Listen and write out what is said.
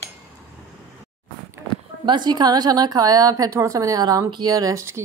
बस ये खाना शाना खाया, फिर थोड़ा सा मैंने आराम किया, रेस्ट किया।